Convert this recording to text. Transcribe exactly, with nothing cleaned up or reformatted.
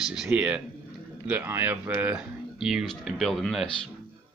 Here that I have uh, used in building this.